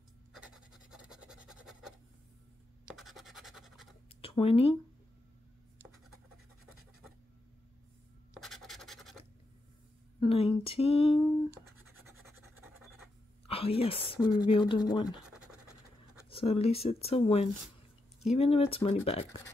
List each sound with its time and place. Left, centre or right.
0.3 s scratch: centre
4.2 s speech: left
8.4 s scratch: centre
10.2 s speech: left
13.5 s a woman's voice: left
16.3 s speech: left